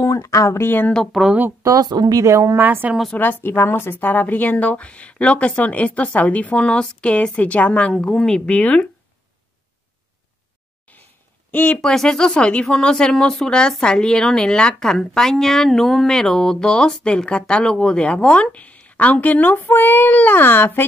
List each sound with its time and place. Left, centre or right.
0.0 s speech: left
1.1 s speech: centre
2.2 s a woman's voice: right
2.5 s a woman's voice: right
3.2 s a woman's voice: left
7.9 s speech: centre
8.5 s a woman's voice: left
10.9 s a sound: left
11.5 s speech: left
11.8 s a woman's voice: centre; by 19.5 s left
19.5 s speech: left